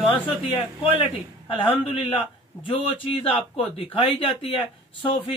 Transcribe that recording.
Advance होती है। Quality अल्हम्दुलिल्लाह जो चीज आपको दिखाई जाती है 100%